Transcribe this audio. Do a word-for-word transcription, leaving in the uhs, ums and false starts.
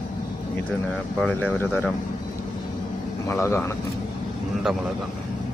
ഇത് നേപ്പാളിലെ ഒരു തരം മുളകാണ്, ഉണ്ടമുളകാണ്.